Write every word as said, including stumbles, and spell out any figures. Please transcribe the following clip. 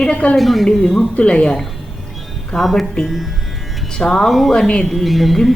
పీడకల నుండి విముక్తులయ్యారు. కాబట్టి చావు అనేది ముగింపు.